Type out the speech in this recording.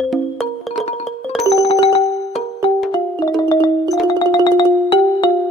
(no speech)